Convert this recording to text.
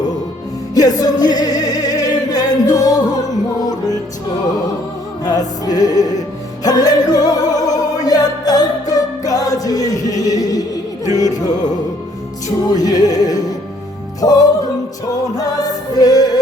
예수님의 눈물을 전하세. 할렐루야. 땅끝까지 이르러 주의 복음 전하세.